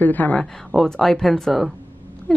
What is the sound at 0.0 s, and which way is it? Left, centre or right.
Speech, left.